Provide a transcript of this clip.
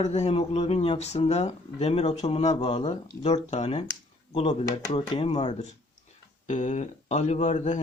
Hemoglobin yapısında demir atomuna bağlı 4 tane globüler protein vardır. Alyuvarda.